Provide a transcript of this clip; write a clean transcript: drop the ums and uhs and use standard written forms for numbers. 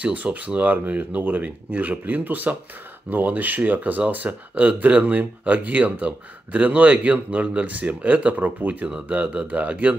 Собственную армию на уровень ниже плинтуса, но он еще и оказался дрянным агентом. Дряной агент 007. Это про Путина, да-да-да. Агент.